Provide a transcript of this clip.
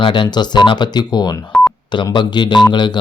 मराठ्यांचा सेनापती कोण? त्र्यंबकजी डेंगळे.